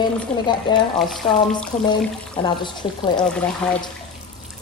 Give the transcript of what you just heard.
Rain's going to get you or storm's coming, and I'll just trickle it over the head.